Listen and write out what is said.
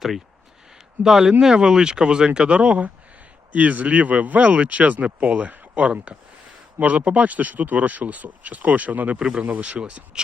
3. Далі невеличка вузенька дорога і зліва величезне поле оранка. Можна побачити, що тут вирощували сою. Частково ще вона не прибрана лишилася.